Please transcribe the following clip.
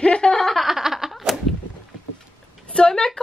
So I'm at